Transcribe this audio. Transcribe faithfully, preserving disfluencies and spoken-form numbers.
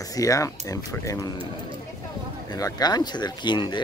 Hacía en, en, en la cancha del kinder.